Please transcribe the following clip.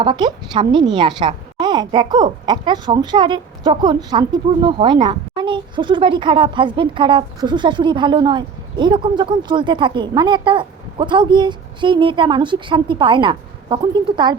বাবাকে সামনে নিয়ে আসা। হ্যাঁ দেখো, একটা সংসারে যখন শান্তিপূর্ণ হয় না, মানে শ্বশুরবাড়ি খারাপ, হাজবেন্ড খারাপ, শ্বশুর শাশুড়ি ভালো নয়, এইরকম যখন চলতে থাকে, মানে একটা কোথাও গিয়ে সেই মেয়েটা মানসিক শান্তি পায় না, তখন কিন্তু তার।